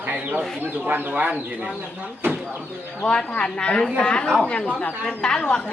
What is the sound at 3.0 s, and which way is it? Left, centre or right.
A woman's voice, centre.